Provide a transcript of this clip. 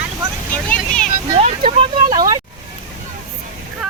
ನೋಡ್ಕೆ ಬಂದ್ವಲ್ಲ.